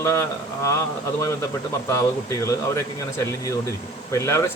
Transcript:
അതുമായി ബന്ധപ്പെട്ട് ഭർത്താവ്, കുട്ടികൾ അവരൊക്കെ ഇങ്ങനെ ശല്യം ചെയ്തുകൊണ്ടിരിക്കും. അപ്പോൾ എല്ലാവരും.